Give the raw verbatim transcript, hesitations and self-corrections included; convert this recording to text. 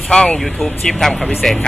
ช่อง YouTube ชีพทำคำพิเศษ.